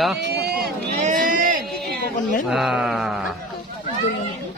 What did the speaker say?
Nah.